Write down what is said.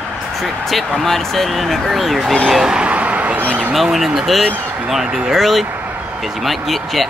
Trick tip, I might have said it in an earlier video, but when you're mowing in the hood, you want to do it early because you might get jack.